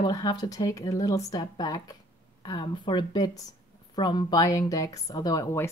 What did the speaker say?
Will have to take a little step back for a bit from buying decks, although I always